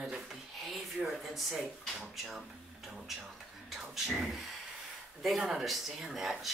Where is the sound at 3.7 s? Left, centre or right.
Centre.